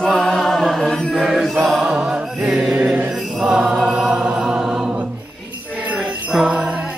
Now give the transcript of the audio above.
Wonders of His love. Spirits.